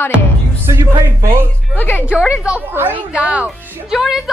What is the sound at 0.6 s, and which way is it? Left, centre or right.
Speech, right.